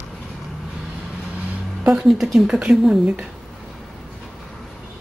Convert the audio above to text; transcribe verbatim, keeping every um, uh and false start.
Пахнет таким, как лимонник.